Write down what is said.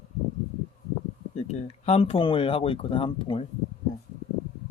이렇게 한풍을 하고 있거든, 한풍을. 예.